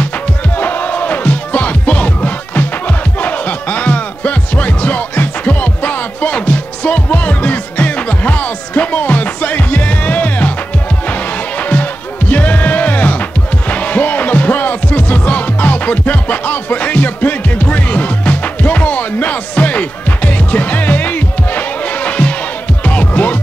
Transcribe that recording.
5-4. That's right, y'all. It's called 5-4. Sororities in the house. Come on, say yeah. Yeah. All the proud sisters of Alpha Kappa Alpha in your pink and green. Come on, now say AKA Alpha.